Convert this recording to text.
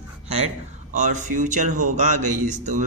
Had और future होगा guys. तो।